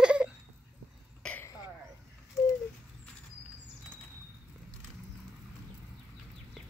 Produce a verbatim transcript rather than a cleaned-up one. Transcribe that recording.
Alright.